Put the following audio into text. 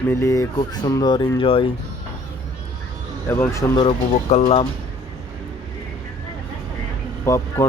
মিলিয়ে খুব সুন্দর এনজয় এবং সুন্দর উপভোগ করলাম। পপকর্ন।